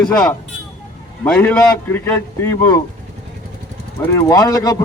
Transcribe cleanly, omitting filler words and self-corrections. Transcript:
మహిళా cricket team మరి world cup.